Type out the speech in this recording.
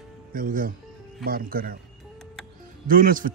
There we go. Bottom cut out. Doing this for